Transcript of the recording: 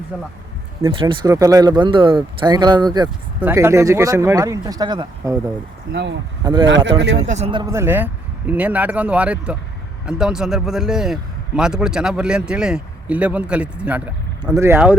ನಿಮ್ಮ friends group ಎಲ್ಲ ಎಲ್ಲ ಬಂದು ಸಾಯಂಕಾಲ ತನಕ ಇಲ್ಲಿ ಎಜುಕೇಷನ್ ಮಾಡಿ. ಭಾರಿ ಇಂಟ್ರೆಸ್ಟ್ ಆಗದ. ಹೌದೌದು. ನಾವು ನಾಟಕ ಅಂದರೆ ವಾತಾವರಣ ಕಲಿಯುವಂಥ ಸಂದರ್ಭದಲ್ಲಿ ಇನ್ನೇನು ನಾಟಕ ಒಂದು ವಾರ ಇತ್ತು ಅಂತ ಒಂದು ಸಂದರ್ಭದಲ್ಲಿ ಮಾತುಗಳು ಚೆನ್ನಾಗಿ ಬರಲಿ ಅಂತೇಳಿ ಇಲ್ಲೇ ಬಂದು ಕಲಿತಿದ್ವಿ ನಾಟಕ. ಅಂದರೆ ಯಾವುದೇ.